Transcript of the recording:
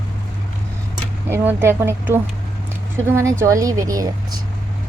এর মধ্যে এখন একটু শুধু মানে জলই বেরিয়ে যাচ্ছে।